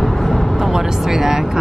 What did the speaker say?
The water's through there.